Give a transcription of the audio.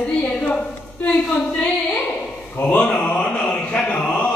De hierro. ¡Lo encontré! ¿Cómo no? No, hija, no.